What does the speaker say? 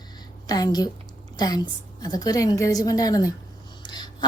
Thank you, thanks, അതൊക്കെ ഒരു encouragement ആണെന്നേ.